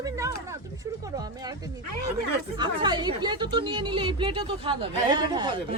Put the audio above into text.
তুমি নাও না, তুমি শুরু করো, আমি আরেকটা নিই। আচ্ছা, এই প্লেটও তো নিয়ে নিলে এই প্লেটও তো খাওয়া যাবে। হ্যাঁ, এই প্লেটও খাওয়া যাবে।